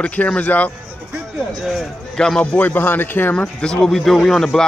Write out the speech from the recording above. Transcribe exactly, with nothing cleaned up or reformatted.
The camera's out. Yeah. Got my boy behind the camera. This is what we do. We on the block.